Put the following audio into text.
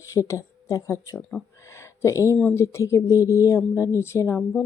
সেটা দেখার জন্য। তো এই মন্দির থেকে বেরিয়ে আমরা নিচে নামবো।